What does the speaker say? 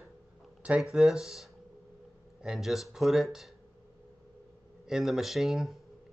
Take this and just put it in the machine.